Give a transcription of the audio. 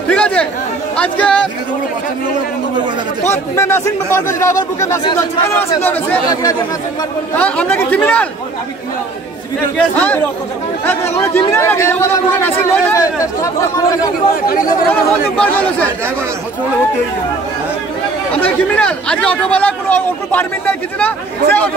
ঠিক আছে, আজকে মেশিন বার করেছে, ড্রাইভার বুকে মেশিন ধরছে। কেন মেশিন ধরবে সে? হ্যাঁ, আমরা কি ক্রিমিনাল? হ্যাঁ, আমরা ক্রিমিনাল নাকি? আমাদের বুকে মেশিন ধরবে, বন্দুক বার করলো সে। আমরা ক্রিমিনাল? আজকে অটোওয়ালা কোনো অটো পারমিট নাই, কিছু না, সে।